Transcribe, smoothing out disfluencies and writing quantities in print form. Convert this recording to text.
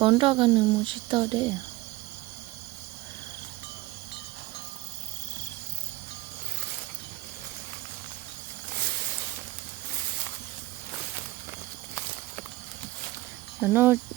Pauv nroj ko nws mus tsis tau deb. Cov no.